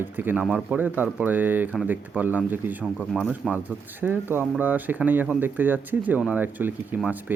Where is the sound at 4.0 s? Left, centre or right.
Right.